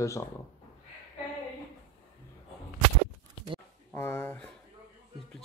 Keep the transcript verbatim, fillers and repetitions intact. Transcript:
Sono. Eh, il